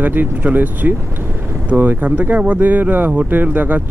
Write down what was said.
কাছাকাছি চলে এসেছি। তো এখান থেকে আমাদের হোটেল দেখাচ্ছে।